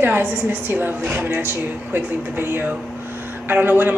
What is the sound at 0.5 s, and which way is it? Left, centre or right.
A woman's voice, right.